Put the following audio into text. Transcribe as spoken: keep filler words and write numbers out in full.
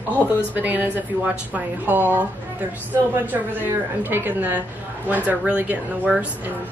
All those bananas, if you watched my haul, there's still a bunch over there. I'm taking the ones that are really getting the worst and